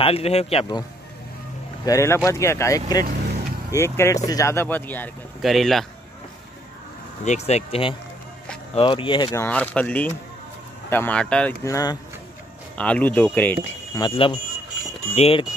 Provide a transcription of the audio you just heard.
खा रहे हो क्या ब्रो? करेला बच गया का? एक क्रेट से ज़्यादा बच गया यार करेला, देख सकते हैं। और ये है गंवार फल्ली, टमाटर इतना, आलू 2 क्रेट, मतलब 1.5।